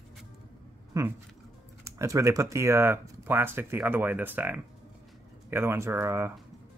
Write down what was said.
That's where they put the plastic the other way this time. The other ones were